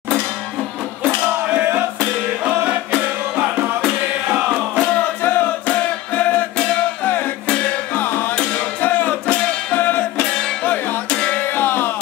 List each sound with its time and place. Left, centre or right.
1.5 s music: right
3.8 s music: centre
5.2 s music: left
7.4 s music: centre
7.9 s music: left
11.5 s music: left